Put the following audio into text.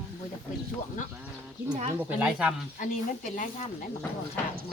บ่จะเป็นช่วงเนาะ กินได้ มันบ่เป็นไรซ้ำ อันนี้มันเป็นไรซ้ำได้หมักถั่วขาว